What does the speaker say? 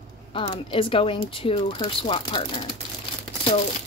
is going to her swap partner. So